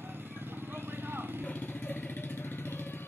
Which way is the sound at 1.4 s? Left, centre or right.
Left.